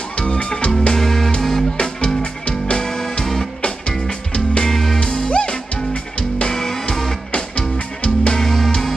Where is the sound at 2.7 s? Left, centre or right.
Left.